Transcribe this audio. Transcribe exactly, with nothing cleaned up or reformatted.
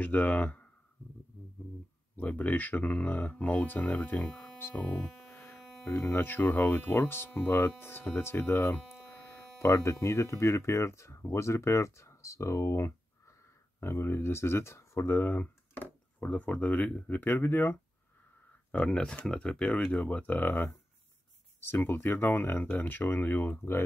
The vibration uh, modes and everything. So really not sure how it works, but let's say the part that needed to be repaired was repaired. So I believe this is it for the for the for the re repair video, or not not repair video, but uh, simple teardown and then showing you guys.